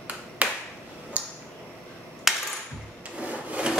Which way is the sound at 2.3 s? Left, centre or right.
Centre.